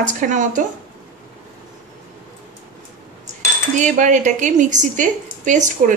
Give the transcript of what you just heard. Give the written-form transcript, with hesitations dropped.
5খানা মতো। দিয়ে এবার এটাকে মিক্সিতে পেস্ট করে।